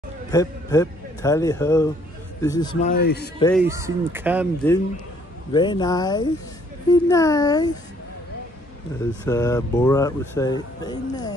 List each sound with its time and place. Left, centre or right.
0.3 s a man's voice: centre; by 3.3 s left
3.3 s speech: centre
3.6 s speech: centre
5.5 s speech: centre
9.2 s speech: centre